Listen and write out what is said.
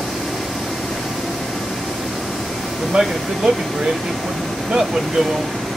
We're making a good looking thread, it just wouldn't, the nut wouldn't go on.